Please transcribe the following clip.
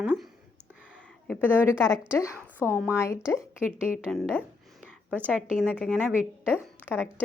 ഇപ്പോൾ ഇതൊരു കറക്റ്റ് ഫോമായിട്ട് കിട്ടിയിട്ടുണ്ട്. ഇപ്പോൾ ചട്ടിയിൽ നിന്നൊക്കെ ഇങ്ങനെ വിട്ട് കറക്റ്റ്.